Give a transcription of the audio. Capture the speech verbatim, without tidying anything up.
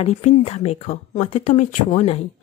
ଶାଢ଼ୀ ପିନ୍ଧା ମେଘ, ମୋତେ ତମେ ଛୁଅଁ ନାହିଁ।